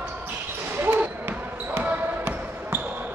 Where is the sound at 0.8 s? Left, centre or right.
Right.